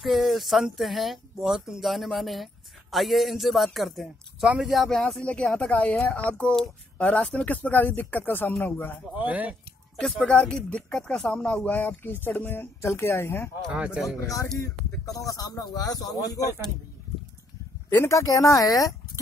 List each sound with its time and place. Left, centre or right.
0.0 s speech: centre; by 8.9 s left
9.1 s speech: centre
10.1 s speech: centre; by 13.5 s left
13.7 s speech: centre
14.2 s speech: left
17.8 s speech: left